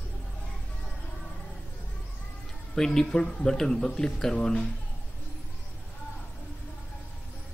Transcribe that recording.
પછી default button ઉપર click કરવાનું.